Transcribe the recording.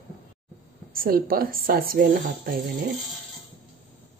ಸ್ವಲ್ಪ ಸಾಸಿವೆಯನ್ನು ಹಾಕ್ತಾ ಇದ್ದೇನೆ.